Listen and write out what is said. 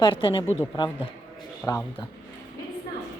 Перти не буду, правда? Правда.